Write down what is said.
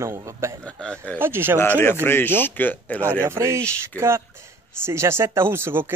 Bello. Oggi c'è un cielo L'aria grigio, fresca e l'aria aria fresca. fresca, 17 agosto con.